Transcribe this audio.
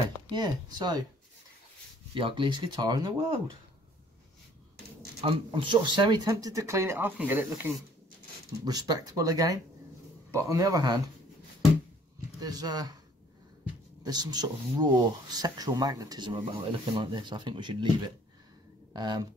Yeah, so the ugliest guitar in the world. I'm sort of semi-tempted to clean it up and get it looking respectable again, but on the other hand, there's some sort of raw sexual magnetism about it looking like this. I think we should leave it.